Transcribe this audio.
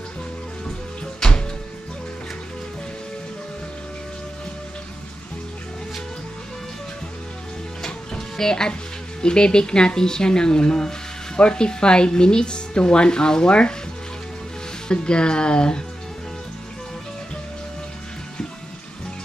Okay, at ibe-bake natin siya ng mga 45 minutes to 1 hour.